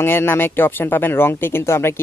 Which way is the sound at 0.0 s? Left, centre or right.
Left.